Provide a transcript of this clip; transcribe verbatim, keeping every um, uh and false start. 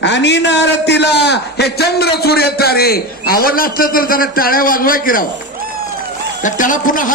आणि आरतीला हे चंद्र सूर्य तारे. आवडलं असलं तर जरा टाळ्या वाजवा की राव, का त्याला पुन्हा.